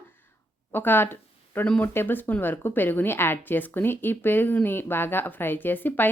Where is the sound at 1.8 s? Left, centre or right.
Left.